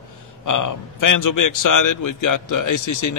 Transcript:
Fans will be excited. We've got ACC.